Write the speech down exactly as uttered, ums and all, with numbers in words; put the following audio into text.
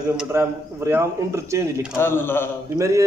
Variyam interchange लिखा हुआ है। मेरी।